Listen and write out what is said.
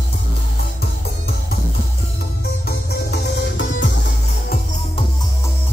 (no speech)